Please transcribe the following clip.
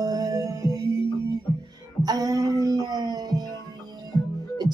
Ay, ay, ay.